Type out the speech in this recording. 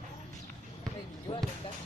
Ay, videoan ka.